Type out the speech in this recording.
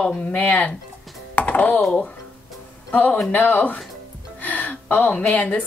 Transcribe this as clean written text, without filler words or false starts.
Oh man. Oh. Oh no. Oh man, this